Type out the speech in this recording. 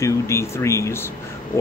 2 D3s,